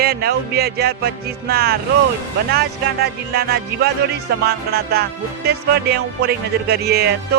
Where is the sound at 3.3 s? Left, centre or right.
Right.